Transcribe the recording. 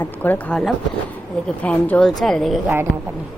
করে খাওয়ালাম। এদিকে ফ্যান চলছে আর এদিকে গায়ে ঢাকা নেই।